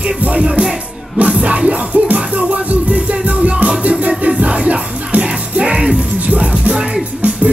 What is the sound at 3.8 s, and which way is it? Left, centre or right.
Music, right.